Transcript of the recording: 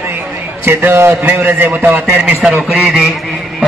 چې د دوې ورځې متواتر مشترو کړي دي.